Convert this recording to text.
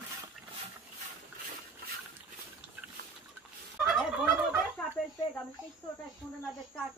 É bom, eu vou deixar pra ele pegar, mas tem que soltar esse condenado desse cachorro.